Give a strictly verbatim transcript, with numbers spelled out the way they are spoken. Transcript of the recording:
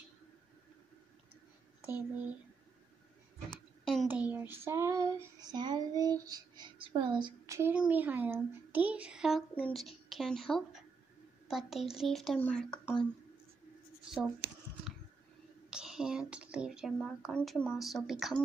They leave, and they are sav- savage as well as treating behind them. These falcons can help, but they leave their mark on. So can't leave their mark on Jamal. So become.